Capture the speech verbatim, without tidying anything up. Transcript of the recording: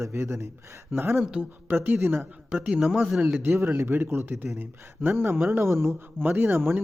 ವೇದನೆ. ನಾನಂತೂ ಪ್ರತಿದಿನ ಪ್ರತಿ ನಮಾಜಿನಲ್ಲಿ ದೇವರಲ್ಲಿ ಬೇಡಿಕೊಳ್ಳುತ್ತಿದ್ದೇನೆ, ನನ್ನ ಮರಣವನ್ನು ಮದೀನಾ ಮಣ್ಣಿನ.